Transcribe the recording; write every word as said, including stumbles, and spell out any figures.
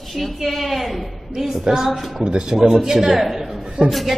Chicken. This To też? Kurde, ściągam od ciebie. Put together.